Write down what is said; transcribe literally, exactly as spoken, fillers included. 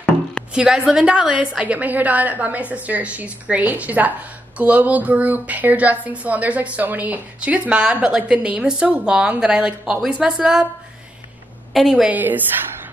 If you guys live in Dallas, I get my hair done by my sister. She's great. She's at Global Group Hairdressing Salon. There's like so many. She gets mad, but like the name is so long that I like always mess it up. Anyways,